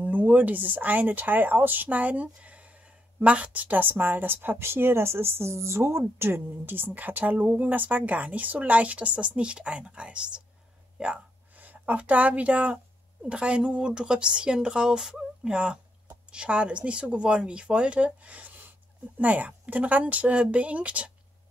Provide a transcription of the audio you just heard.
Nur dieses eine Teil ausschneiden. Macht das mal. Das Papier, das ist so dünn in diesen Katalogen. Das war gar nicht so leicht, dass das nicht einreißt. Ja, auch da wieder 3 Nuvo-Dröpschen drauf. Ja, schade, ist nicht so geworden, wie ich wollte. Naja, den Rand beinkt.